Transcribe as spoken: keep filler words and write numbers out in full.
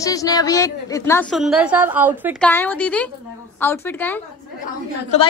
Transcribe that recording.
आशीष ने अभी एक इतना सुंदर सा आउटफिट, कहाँ है वो दीदी आउटफिट कहाँ है? तो भाई।